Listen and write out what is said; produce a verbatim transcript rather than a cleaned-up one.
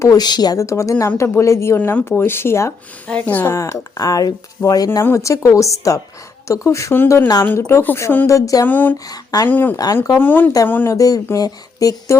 পর্ষিয়া। তো তোমাদের নামটা বলে দিই, ওর নাম পর্ষিয়া, আর বরের নাম হচ্ছে কৌস্তব। তো খুব সুন্দর নাম দুটো, খুব সুন্দর, যেমন আন আনকমন তেমন ওদের দেখতেও।